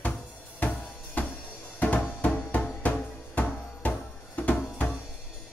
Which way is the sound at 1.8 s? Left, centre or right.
Left.